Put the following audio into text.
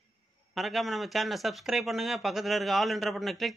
மறக்காமல் நம்ம சேனலை சப்ஸ்கிரைப் பண்ணுங்கள். பக்கத்தில் இருக்க ஆல் என்ற பட்டனை கிளிக்.